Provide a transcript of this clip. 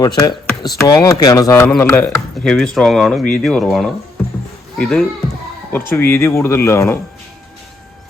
പക്ഷേ സ്ട്രോങ് ഒക്കെയാണ് സാധനം, നല്ല ഹെവി സ്ട്രോങ് ആണ്. വീതി കുറവാണ്. ഇത് കുറച്ച് വീതി കൂടുതലാണ്.